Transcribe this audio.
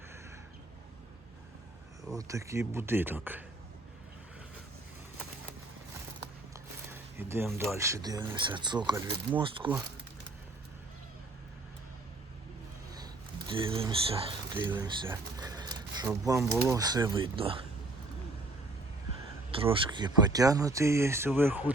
Отакий будинок. Ідемо далі, дивимося цоколь від мостку. Дивимося, дивимося, щоб вам було все видно. Трошки потягнутий є уверху.